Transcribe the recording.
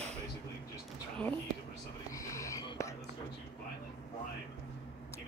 Basically, just turn the keys over to somebody. All right, let's go to violent crime.